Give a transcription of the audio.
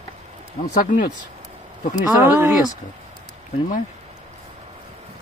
Он согнется. Только не сразу резко. Понимаешь?